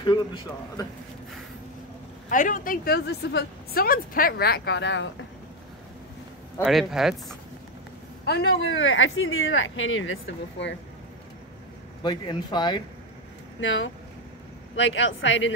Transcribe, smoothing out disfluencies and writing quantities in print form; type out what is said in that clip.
Coonshot. I don't think those are supposed. Someone's pet rat got out. Are they pets? Oh no, wait, wait, wait. I've seen these at Canyon Vista before. Like inside? No. Like outside in